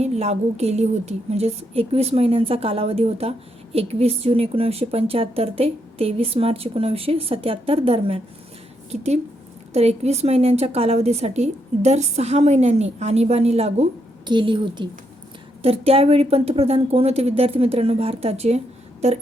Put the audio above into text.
लागू केली होती. म्हणजेच 21 महिन्यांचा कालावधी होता, 21 जून 1975 ते 23 मार्च 1977 दरम्यान. किती? तर 21 महिन्यांच्या कालावधीसाठी दर 6 महिन्यांनी आणीबाणी लागू केली होती. तर त्यावेळी पंतप्रधान कोण होते विद्यार्थी मित्रांनो भारताचे? तर